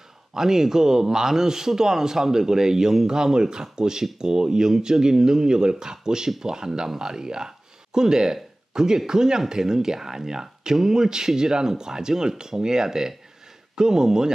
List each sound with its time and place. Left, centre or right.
0.3 s speech: centre